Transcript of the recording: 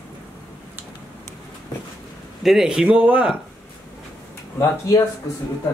でね、紐は巻きやすくするた